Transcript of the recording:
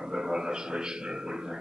beruházásra is.